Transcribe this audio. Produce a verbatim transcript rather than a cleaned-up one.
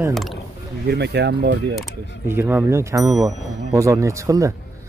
Endi? Yigirma kam bor deyapti. Yigirma million kami bor. Bozor nechi qildi?